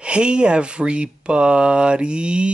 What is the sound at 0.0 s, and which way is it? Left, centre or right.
Speech, right.